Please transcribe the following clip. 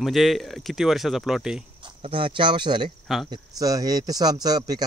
म्हणजे किती वर्षाचा प्लॉट आहे? आता हा 4 वर्ष झाले. हे तिसरं आमचं पीक.